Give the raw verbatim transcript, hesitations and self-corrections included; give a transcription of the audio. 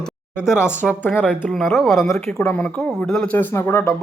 అయితే రాష్ట్ర వ్యాప్తంగా రైతులు ఉన్నారో వారందరికీ కూడా మనకు విడుదల చేసినా కూడా డబ్బులు.